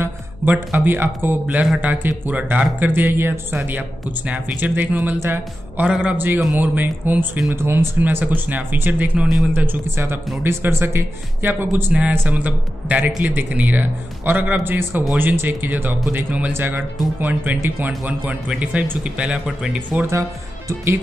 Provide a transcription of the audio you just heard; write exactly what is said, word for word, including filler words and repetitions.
But अभी आपको वो ब्लर हटा के पूरा डार्क कर दिया गया है, तो शायद ये आपको कुछ नया फीचर देखने को मिलता है। और अगर आप जाइएगा मोर में होम स्क्रीन में, तो होम स्क्रीन में ऐसा कुछ नया फीचर देखने को नहीं मिलता जो कि शायद आप नोटिस कर सके कि आपको कुछ नया ऐसा मतलब डायरेक्टली दिख नहीं रहा है। और अगर आप जाइए इसका वर्जन चेक कीजिए तो आपको देखने को मिल जाएगा two point twenty point one point twenty five, जो कि पहले आपका ट्वेंटी फोर था। तो एक।